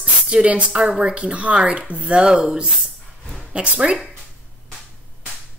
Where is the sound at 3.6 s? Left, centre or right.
Right.